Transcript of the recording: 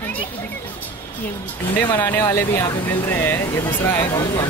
अंडे बनाने वाले भी यहाँ पे मिल रहे हैं। ये दूसरा है।